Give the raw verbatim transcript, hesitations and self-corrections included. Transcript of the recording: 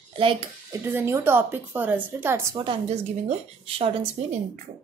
Like it is a new topic for us, right? That's what I'm just giving a short and sweet intro.